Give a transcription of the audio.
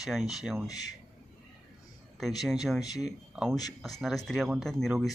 180 अंश. तर 180 अंश असणाऱ्या स्त्रिया कोणत्या आहेत? निरोगी.